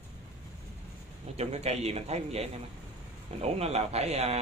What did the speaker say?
Nói chung cái cây gì mình thấy cũng vậy anh em ơi. Mình uống nó là phải.